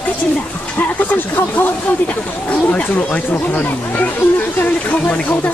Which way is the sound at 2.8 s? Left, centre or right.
Left.